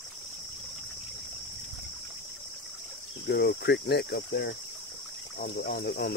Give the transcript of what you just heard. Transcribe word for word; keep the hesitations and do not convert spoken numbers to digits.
Good old Crick Nick up there on the on the on the.